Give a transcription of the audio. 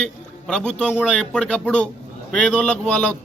ప్రభుత్వం కూడా ఎప్పటికప్పుడు పేదోళ్లకు వాళ్ళ.